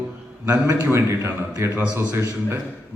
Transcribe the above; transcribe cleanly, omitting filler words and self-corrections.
നന്മയ്ക്ക് വേണ്ടിയിട്ടാണ് തിയേറ്റർ അസോസിയേഷന്റെ.